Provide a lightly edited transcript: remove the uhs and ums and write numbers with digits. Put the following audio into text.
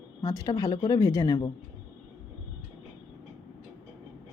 মাছটা ভালো করে ভেজে নেব।